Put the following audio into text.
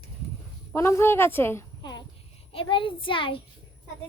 প্রণাম হয়ে গেছে? হ্যাঁ, এবারে যাই। তাতে।